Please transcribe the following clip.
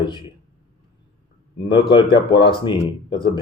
न कळत्या पोरासनी त्याचं.